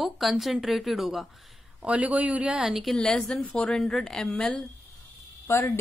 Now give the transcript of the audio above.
Concentrated होगा। Oliguria यानी कि less than 400 ml पर।